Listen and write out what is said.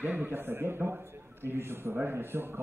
De Kersabiec, donc, et Yusuf Sauvage, bien sûr.